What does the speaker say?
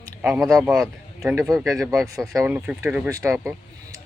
Ahmedabad 25 kg box 750 rupees top.